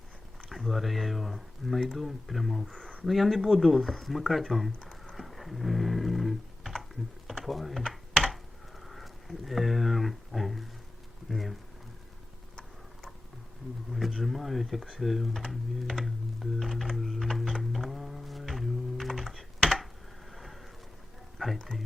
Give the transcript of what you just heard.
Зараз я його знайду прямо в. Ну, я не буду вмикати вам. Py. О, ні. Віджимають, як все віджимають. Ай ти.